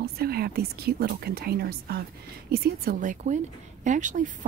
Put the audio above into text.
Also have these cute little containers of, you see it's a liquid. It actually